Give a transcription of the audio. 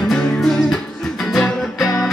What about?